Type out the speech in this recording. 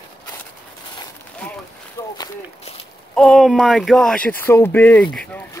Oh, it's so big. Oh my gosh, it's so big.